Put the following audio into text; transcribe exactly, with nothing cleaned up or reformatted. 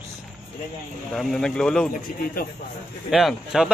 Dami na naglo-load. Ayan, shout